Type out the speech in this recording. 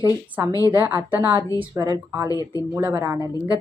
சமேத அர்த்தநாரீஸ்வரர் ஆலயத்தின் மூலவரான லிங்க.